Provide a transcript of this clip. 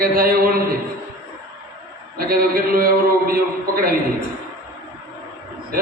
થાય એવો નથી, નકે તો કેટલું એવરો બીજો પકડાવી દે.